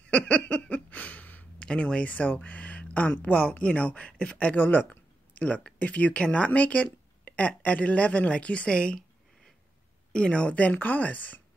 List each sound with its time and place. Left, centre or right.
0.0 s a sound: left
1.6 s a woman's voice: centre
4.6 s a woman's voice: left; by 9.0 s centre
10.1 s a woman's voice: left